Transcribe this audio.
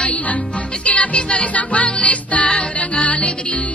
Es que la fiesta de San Juan les da gran alegría.